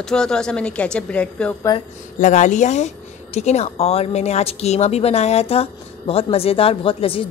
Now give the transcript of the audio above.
थोड़ा थोड़ा सा मैंने केचप ब्रेड पे ऊपर लगा लिया है, ठीक है ना। और मैंने आज कीमा भी बनाया था, बहुत मज़ेदार, बहुत लजीज।